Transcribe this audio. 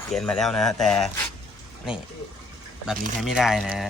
เปลี่ยนมาแล้วนะ แต่ นี่ แบบนี้ใช้ไม่ได้นะ